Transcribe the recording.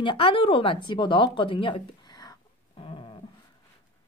그냥 안으로만 집어 넣었거든요. 이렇게.